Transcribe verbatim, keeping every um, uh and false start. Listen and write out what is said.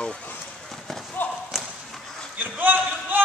Get a block, get a block.